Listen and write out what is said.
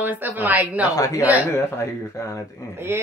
And stuff, and like, no. That's why he already knew. That's why he was crying at the end.